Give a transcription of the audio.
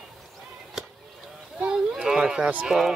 High fastball.